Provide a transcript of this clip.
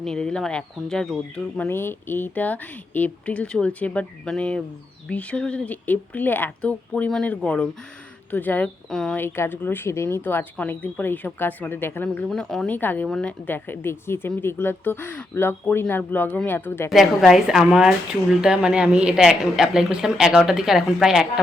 নেড়ে দিলাম। আর এখন যা রোদ্দুর, মানে এইটা এপ্রিল চলছে, বাট মানে বিশ্বাস হচ্ছে না যে এপ্রিলে এত পরিমাণের গরম। তো যাই হোক, এই কাজগুলো সেরে নিই। তো আজকে অনেকদিন পরে এইসব কাজ তোমাদের দেখালাম। এগুলো মানে অনেক আগে মানে দেখিয়েছি। আমি রেগুলার তো ব্লগ করি না, আর ব্লগও আমি এত দেখো গাইস, আমার চুলটা মানে আমি এটা অ্যাপ্লাই করেছিলাম 11টার দিকে, আর এখন প্রায় 1টা।